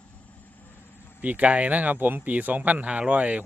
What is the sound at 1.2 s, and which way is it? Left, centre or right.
Speech, right.